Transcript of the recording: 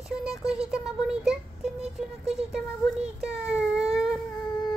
Es una cosita más bonita. Tienes una cosita más bonita.